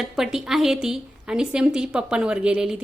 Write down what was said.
चटपटी आहे ती आणि सेम ती पप्पांवर गेलेली.